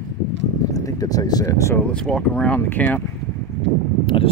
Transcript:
I think that's how you say it. So let's walk around the camp. I just